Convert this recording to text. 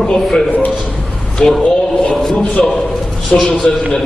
Of frameworks for all or groups of social safety net.